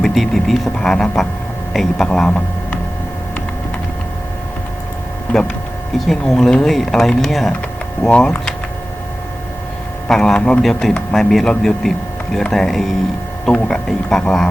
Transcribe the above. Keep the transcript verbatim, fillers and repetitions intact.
ไปตีติดที่สะพานนะปากไอ้ปากหลามอะ แบบไอ้เหี้ยงงเลยอะไรเนี่ย what ปากหลามรอบเดียวติด ไมเบสรอบเดียวติด เหลือแต่ไอ้ตู้กับไอ้ปากหลาม